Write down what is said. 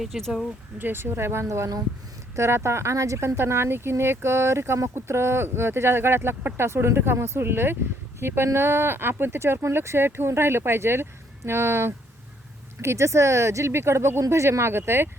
जिजाऊ, जय शिवराय बांधवानो. तर आता अनाजी पंतांना आणखीन एक रिकामा कुत्रं त्याच्या गळ्यातला पट्टा सोडून रिकामं सोडलं आहे. ही पण आपण त्याच्यावर पण लक्ष ठेवून राहिलं पाहिजे की जसं जिलबीकडं बघून भजे मागत आहे.